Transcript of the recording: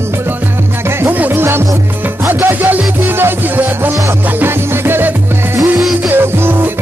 Ụmụnne m, akachali gị na-eji wee bụla ọkala ihe ị ga-ekwu.